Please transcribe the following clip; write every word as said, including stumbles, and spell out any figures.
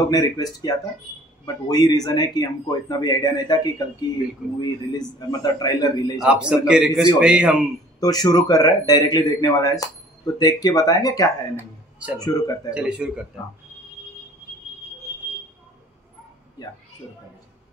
लोग ने रिक्वेस्ट किया था, बट वही रीज़न है कि हमको इतना भी आइडिया नहीं था कि कल की मूवी रिलीज मतलब ट्रेलर रिलीज आप सबके रिक्वेस्ट पे ही हम तो शुरू कर रहे हैं, डायरेक्टली देखने वाला है, तो देख के बताएंगे क्या है नहीं। चलो शुरू करते हैं, चलिए शुरू करते हैं। हाँ। या शुरू करिए।